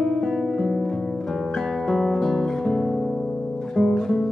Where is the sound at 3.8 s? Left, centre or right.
Centre.